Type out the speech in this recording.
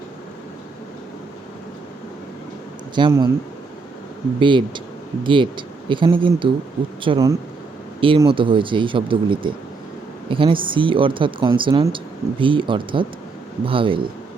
যেমন bed, gate, এখানে কিন্তু উচ্চারণ এর মতো হয়েছে এই শব্দগুলিতে। এখানে সি অর্থাৎ কনসোনান্ট, ভি অর্থাৎ ভাওয়েল।